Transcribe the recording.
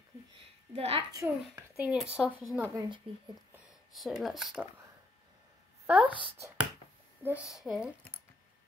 The actual thing itself is not going to be hidden. So let's start. First, this here.